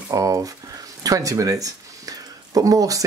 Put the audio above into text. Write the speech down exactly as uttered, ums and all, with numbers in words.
of twenty minutes. But most